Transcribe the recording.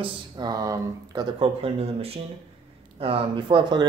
Got the coil put into the machine. Before I plug it